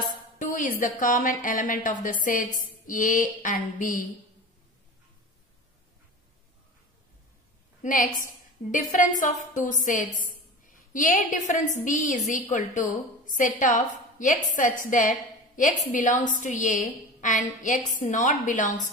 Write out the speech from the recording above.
2 is the common element of the sets A and B. Next, difference of two sets. A difference B is equal to set of x such that x belongs to A and x not belongs